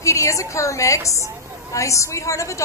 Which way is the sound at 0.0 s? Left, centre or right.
Left.